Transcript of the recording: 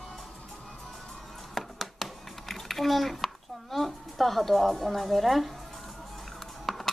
Bunun tonu daha doğal ona göre.